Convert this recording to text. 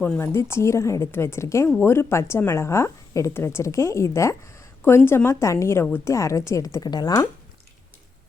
Spoon வந்து சீரகம் எடுத்து வச்சுருக்கேன். ஒரு பச்சை மிளகா எடுத்து வச்சுருக்கேன். இதை கொஞ்சமாக தண்ணீரை ஊற்றி அரைச்சி எடுத்துக்கிடலாம்.